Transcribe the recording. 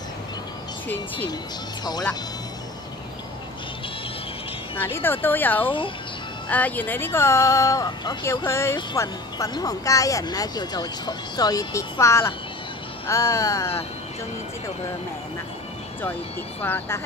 串錢草啦。嗱，呢度都有原來呢個我叫佢粉紅佳人咧，叫做醉蝶花啦。啊，終於知道佢個名啦，醉蝶花。但係。